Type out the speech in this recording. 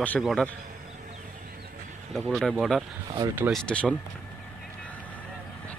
পাশে বর্ডার, এটা পুরোটাই বর্ডার। আর এটা হলো স্টেশন।